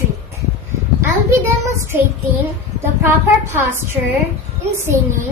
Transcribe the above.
I'll be demonstrating the proper posture in singing.